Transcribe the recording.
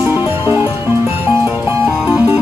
(no speech)